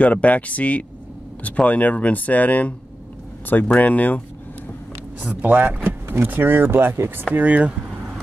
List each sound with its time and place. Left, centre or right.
0.0 s speech: left
5.2 s speech: right
7.3 s speech: right